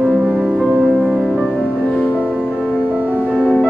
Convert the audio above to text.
(no speech)